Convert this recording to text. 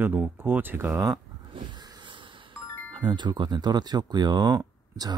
놓고 제가 하면 좋을 것 같은데 떨어뜨렸고요. 자,